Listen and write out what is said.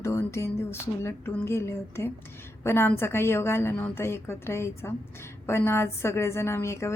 2-3 दिवस उलटून गेले होते, पण आमचा काही योग आला नव्हता एकत्र यायचा. पण आज सगळेजण आम्ही एका.